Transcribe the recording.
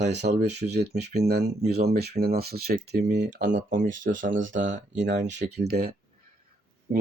Sayısal 570 binden 115 bine nasıl çektiğimi anlatmamı istiyorsanız da yine aynı şekilde.